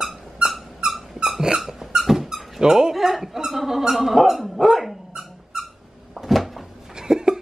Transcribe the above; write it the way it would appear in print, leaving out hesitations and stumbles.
Oh!